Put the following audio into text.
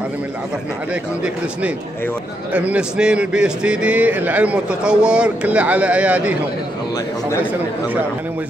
العالمين اللي عرفنا عليك من ذيك السنين. أيوه. من سنين ال BSTD العلم والتطور كله على اياديهم. الله يحفظك. الله يسلمك ان شاء الله. يعني.